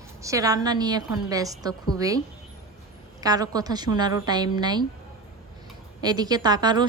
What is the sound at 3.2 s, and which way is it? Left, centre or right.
A woman's voice, centre.